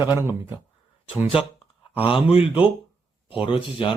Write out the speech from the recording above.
시작하는 겁니다. 정작 아무 일도 벌어지지.